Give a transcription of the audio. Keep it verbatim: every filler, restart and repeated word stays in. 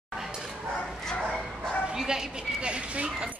You got your, you got your treat? Okay.